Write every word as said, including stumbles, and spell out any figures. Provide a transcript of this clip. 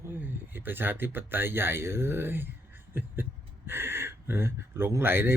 ประชาธิปไตยใหญ่เอ้ย หลงไหลได้